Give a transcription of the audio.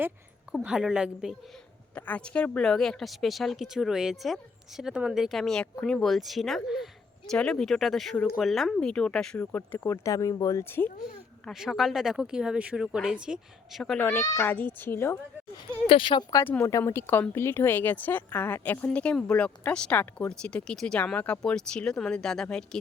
খুব ভালো লাগবে। তো আজকের ব্লগে একটা স্পেশাল কিছু রয়েছে, সেটা তোমাদেরকে আমি এক্ষুনি বলছি না। চলো ভিডিওটা তো শুরু করলাম, ভিডিওটা শুরু করতে করতে আমি বলছি। আর সকালটা দেখো কিভাবে শুরু করেছি। সকালে অনেক কাজই ছিল, তো সব কাজ মোটামুটি কমপ্লিট হয়ে গেছে। আর এখন থেকে আমি ব্লগটা স্টার্ট করছি। তো কিছু জামা কাপড় ছিল তোমাদের দাদাভাইয়ের।